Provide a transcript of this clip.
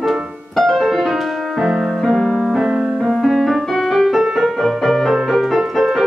(no speech)